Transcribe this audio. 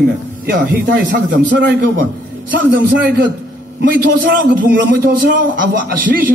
Ya, hithāi sākazam sārai kha va. Sākazam sārai kha, meitho sārao kaphungla meitho sārao, ava ashri.